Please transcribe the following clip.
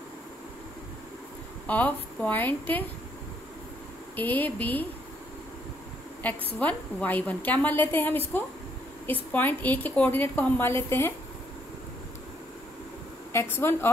Of point A be x1 y1। क्या मान लेते हैं हम इसको, इस पॉइंट ए के कोऑर्डिनेट को हम मान लेते हैं x1।